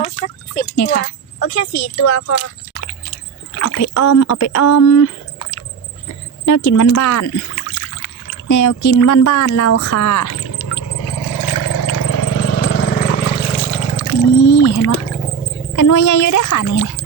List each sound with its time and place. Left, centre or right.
0.9 s speech: left
3.5 s speech: left
6.4 s a sound: left
9.0 s speech: left
11.5 s vehicle: left
12.0 s vehicle: left; by 13.9 s centre
14.1 s a sound: left
15.7 s speech: left